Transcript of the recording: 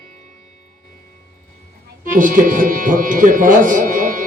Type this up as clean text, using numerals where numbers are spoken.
उसके भक्त के पास।